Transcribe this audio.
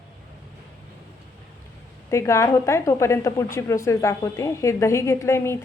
ते गार होत आहे तोपर्यंत पुढची प्रोसेस दाखवते. हे दही घेतलं आहे मी.